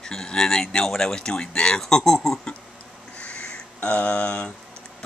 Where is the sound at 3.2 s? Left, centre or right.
Centre.